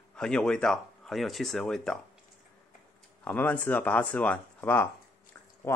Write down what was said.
很有味道，很有起司的味道。好，慢慢吃啊，把它吃完，好不好？哇。